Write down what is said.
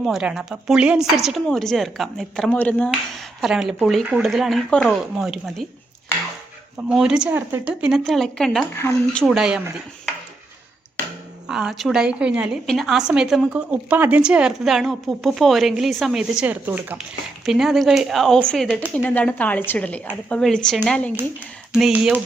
മോരാണ്. അപ്പോൾ പുളി അനുസരിച്ചിട്ട് മോര് ചേർക്കാം. ഇത്ര മോരെന്ന് പറയാൻ പറ്റില്ല, പുളി കൂടുതലാണെങ്കിൽ കുറവ് മോര് മതി. അപ്പം മോര് ചേർത്തിട്ട് പിന്നെ തിളക്കണ്ട, അതൊന്ന് ചൂടായാൽ മതി. ചൂടായി കഴിഞ്ഞാൽ പിന്നെ ആ സമയത്ത് നമുക്ക് ഉപ്പ് ആദ്യം ചേർത്തതാണ്. ഉപ്പ് പോരെങ്കിൽ ഈ സമയത്ത് ചേർത്ത് കൊടുക്കാം. പിന്നെ അത് ഓഫ് ചെയ്തിട്ട് പിന്നെ എന്താണ് താളിച്ചിടൽ. അതിപ്പോൾ വെളിച്ചെണ്ണ അല്ലെങ്കിൽ നെയ്യ്.